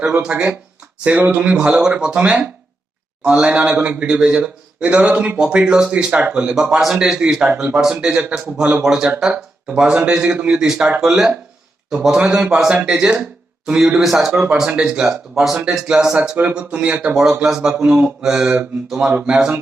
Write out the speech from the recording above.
চ্যাপ্টারগুলো থাকে, সেগুলো তুমি ভালো করে প্রথমে অনলাইনে অনেক অনেক ভিডিও পেয়ে যাবে। এই ধরো তুমি প্রফিট লস থেকে স্টার্ট করলে বা পার্সেন্টেজ থেকে স্টার্ট করলে, পার্সেন্টেজ একটা খুব ভালো বড় চ্যাপ্টার। তো পার্সেন্টেজ থেকে তুমি যদি স্টার্ট করলে, তো প্রথমে তুমি পার্সেন্টেজের তুমি ইউটিউবে সার্চ করো পার্সেন্টেজ ক্লাস। তো percentage class search করে পর তুমি একটা বড় ক্লাস বা কোনো তোমার ম্যারাথন।